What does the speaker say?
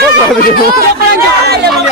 Joke lang, joke lang.